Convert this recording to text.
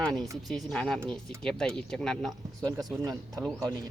นี่ 14 15 นัดนี่สิเก็บได้อีกจักนัดเนาะ ส่วนกระสุนมันทะลุเข้านี่